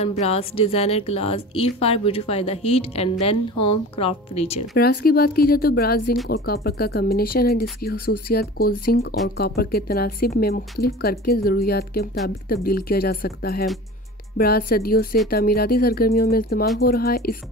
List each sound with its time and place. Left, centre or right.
0.0 s a woman's voice: left
4.7 s speech: left